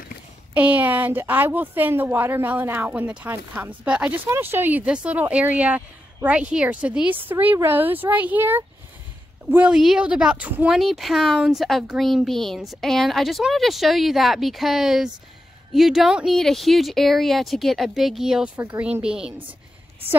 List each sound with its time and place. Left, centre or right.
0.6 s speech: right
2.9 s speech: centre
9.7 s a woman's voice: centre
10.7 s a woman's voice: centre
18.8 s speech: centre